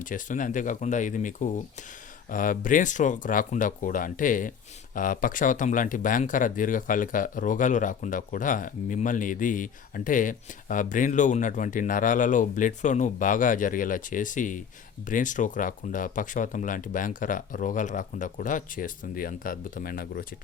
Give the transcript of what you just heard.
చేస్తుంది. అంతేకాకుండా ఇది మీకు బ్రెయిన్ స్ట్రోక్ రాకుండా కూడా, అంటే పక్షవాతం లాంటి భయంకర దీర్ఘకాలిక రోగాలు రాకుండా కూడా మిమ్మల్ని ఇది అంటే బ్రెయిన్లో ఉన్నటువంటి నరాలలో బ్లడ్ ఫ్లోను బాగా జరిగేలా చేసి బ్రెయిన్ స్ట్రోక్ రాకుండా, పక్షవాతం లాంటి భయంకర రోగాలు రాకుండా కూడా చేస్తుంది. అంత అద్భుతమైన గృహ చిట్కా.